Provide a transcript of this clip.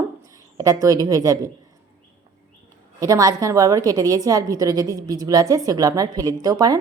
এটা তৈরি হয়ে যাবে। এটা মাঝখান বরাবর কেটে দিয়েছি, আর ভিতরে যদি বীজগুলো আছে সেগুলো আপনার ফেলে দিতেও পারেন।